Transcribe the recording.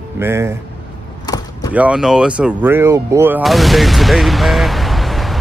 Man, y'all know it's a real boy holiday today, man.